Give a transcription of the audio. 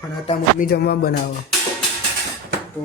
અને અત્યારે મમ્મી જમવા બનાવે.